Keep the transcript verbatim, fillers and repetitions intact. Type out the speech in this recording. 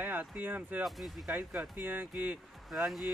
आती हैं, हमसे अपनी शिकायत कहती हैं कि प्रधान जी।